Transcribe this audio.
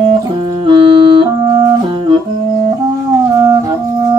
(no speech)